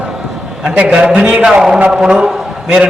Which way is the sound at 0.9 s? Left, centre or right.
Right.